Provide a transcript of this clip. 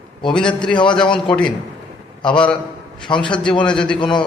অভিনেত্রী হওয়া যেমন কঠিন, আবার সংসার জীবনে যদি কোনো